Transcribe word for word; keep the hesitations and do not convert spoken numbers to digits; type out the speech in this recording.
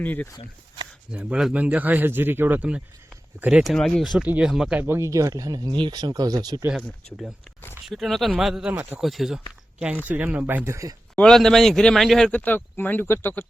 નિરીક્ષણ. બળદ બંધ દેખાય છે જીરી કેવડો તમને. ઘરેથી વાગી છૂટી ગયો, મકાઈ પગી ગયો, એટલે એને નિરીક્ષણ કરો છો, છૂટ્યો છે કે નથી છૂટ્યો એમ. છૂટ્યો નતો ને મારે તો ધક્કો થયો છો ક્યાં એની છૂટી એમને બાંધ્યો છે. બળદને બાંધી ઘરે માંડ્યો હેર કરતો માંડ્યું કરતો કરતો.